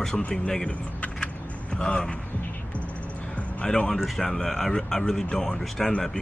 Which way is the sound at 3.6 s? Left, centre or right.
Centre.